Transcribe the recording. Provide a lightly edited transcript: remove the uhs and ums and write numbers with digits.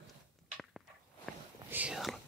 Here.